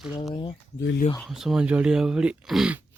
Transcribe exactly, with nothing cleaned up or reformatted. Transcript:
અહીંયા જોઈ લ્યો, આસમાન જડી આવડી.